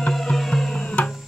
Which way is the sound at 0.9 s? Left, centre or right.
Left.